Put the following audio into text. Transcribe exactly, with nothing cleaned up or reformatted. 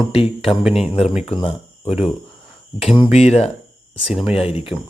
Mammootty company നിർമ്മിക്കുന്ന ഒരു ഗംഭീര സിനിമയായിരിക്കും.